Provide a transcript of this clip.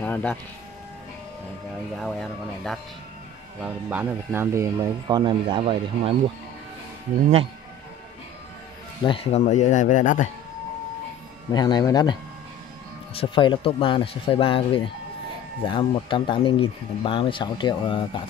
Khá là đắt. Đấy, giá của em là con này đắt. Và bán ở Việt Nam thì mấy con này giá vậy thì không ai mua, nó nhanh. Đây còn ở dưới này với là đắt này, mấy hàng này mới đắt này. Surface Laptop 3 này, Surface 3 quý vị này, giá 180.000, 36 triệu cả.